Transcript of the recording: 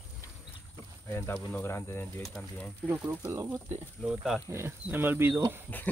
Ahí andaba uno grande de hoy también. Yo creo que lo boté. ¿Lo botaste? Se me olvidó.